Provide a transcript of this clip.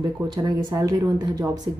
ಚೆನ್ನಾಗಿ ಸ್ಯಾಲ್ರಿ ಇರುವಂತಹ ಜಾಬ್.